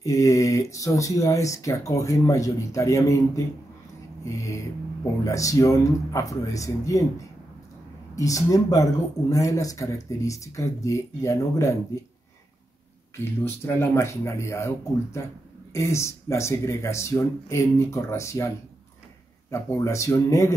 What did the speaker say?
Son ciudades que acogen mayoritariamente población afrodescendiente. Y sin embargo, una de las características de Llano Grande, que ilustra la marginalidad oculta, es la segregación étnico-racial. La población negra.